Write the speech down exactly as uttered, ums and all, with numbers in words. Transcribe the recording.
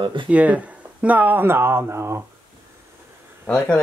Yeah. No, no, no. I like how